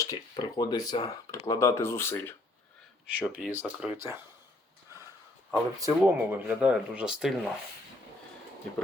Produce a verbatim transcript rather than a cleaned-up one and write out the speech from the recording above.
Приходиться прикладати зусиль, щоб її закрити. Але в цілому виглядає дуже стильно. І.